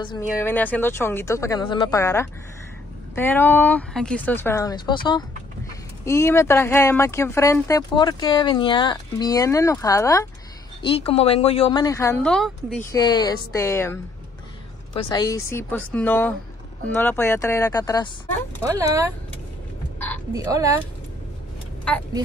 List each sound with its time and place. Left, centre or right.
0.4 s speech: centre
12.7 s speech: centre
15.0 s speech: centre
18.7 s speech: centre
20.3 s speech: centre